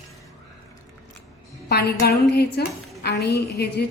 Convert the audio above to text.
पाणी गाळून घ्यायचं आणि हे जे